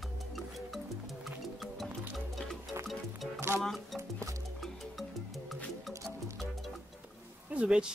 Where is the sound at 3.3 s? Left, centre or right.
Right.